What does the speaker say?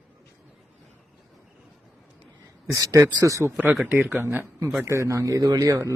Steps சூப்பராக கட்டியிருக்காங்க. பட்டு நாங்கள் இது வழியாக வரல.